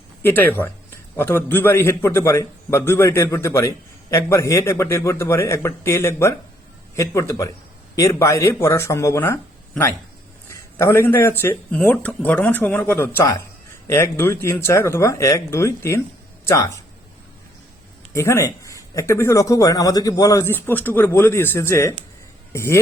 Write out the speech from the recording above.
এটাই হয়। অথবা দুইবারই হেড পড়তে পারে বা দুইবারই টেল পড়তে পারে, একবার হেড একবার টেল পড়তে পারে, একবার টেল একবার হেড পড়তে পারে, এর বাইরে পড়ার সম্ভাবনা নাই। তাহলে এখানে দেখা যাচ্ছে মোট ঘটমান সম্ভাবনা কত? 4, 1 2 3 4 অথবা 1 2 3 4। এখানে একটা বিষয় লক্ষ্য করেন, আমাদেরকে বলা হয়েছে, স্পষ্ট করে বলে দিয়েছে যে হেড।